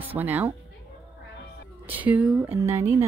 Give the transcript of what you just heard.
This one out. $2.99.